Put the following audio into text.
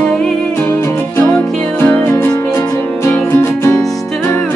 Don't care what it's been to me. History.